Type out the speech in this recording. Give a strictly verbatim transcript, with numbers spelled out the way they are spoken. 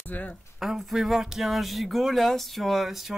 Alors vous pouvez voir qu'il y a un gigot là sur, euh, sur.